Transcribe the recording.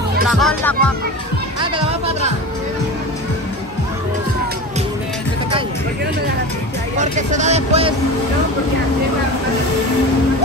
La gorda guapa. Ah, que la va para atrás. ¿Por qué no me das la ficha? Porque se da después. No, porque antes.